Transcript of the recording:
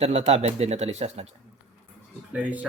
त्यांना ताब्यात देण्यात आली शासनाच्या? कुठल्याही.